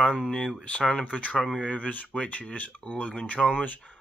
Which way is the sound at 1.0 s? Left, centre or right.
Left.